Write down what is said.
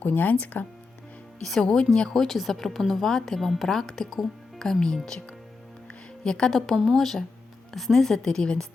Окунянська, і сьогодні я хочу запропонувати вам практику камінчик, яка допоможе знизити рівень